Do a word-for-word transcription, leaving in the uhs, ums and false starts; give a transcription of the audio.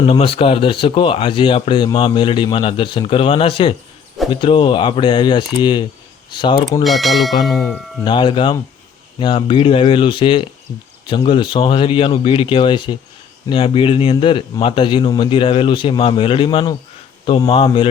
નમસ્કાર દર્શકો, આજે આપણે મા મેલડી માના દર્શન કરવાના છે. મિત્રો, આપણે આવ્યા છીએ સાવરકુંડલા તાલુકાનું નાળ ગામ. ત્યાં બીડ આવેલું છે, જંગલ સોહરિયાનું બીડ કહેવાય છે ને આ બીડની અંદર માતાજીનું મંદિર આવેલું છે, મા મેલડીમાનું. તો મા મેલડી.